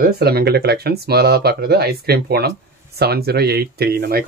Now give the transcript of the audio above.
சில mingle collections. முதலாவது பார்க்குறது ஐஸ்கிரீம் பூனம் 7083. இந்த மாதிரி.